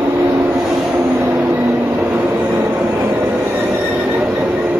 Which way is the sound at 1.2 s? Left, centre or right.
Right.